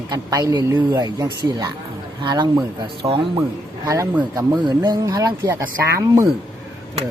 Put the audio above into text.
กันไปเรื่อยๆ จั่งซี้ล่ะ หาลางมื้อก็สองมื้อ หาลางมื้อก็มื้อหนึ่ง หาลางเทื่อก็สามมื้อ